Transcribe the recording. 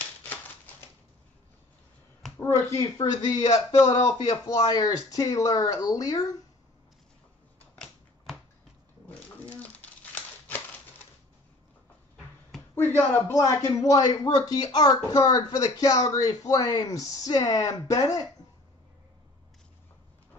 Rookie for the Philadelphia Flyers, Taylor Leier. We've got a black and white rookie art card for the Calgary Flames, Sam Bennett.